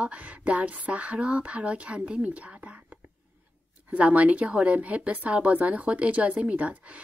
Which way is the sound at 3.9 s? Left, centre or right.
Right.